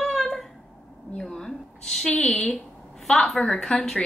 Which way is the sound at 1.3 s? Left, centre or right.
Centre.